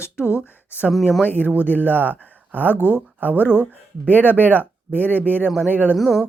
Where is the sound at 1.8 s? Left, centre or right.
Right.